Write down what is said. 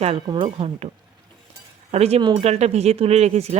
চাল কুমড়ো ঘন্ট। আর ওই যে মুগ ডালটা ভিজে তুলে রেখেছিলাম।